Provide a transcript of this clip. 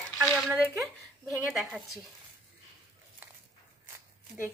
আমি আপনাদেরকে ভেঙে দেখাচ্ছি।